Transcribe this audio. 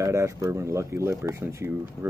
Badass Bourbon Lucky Lipper since you